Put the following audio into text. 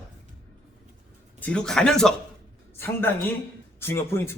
뒤로 가면서 상당히 중요 포인트.